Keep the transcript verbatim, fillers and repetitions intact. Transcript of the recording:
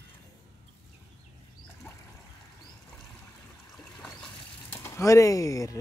अरे।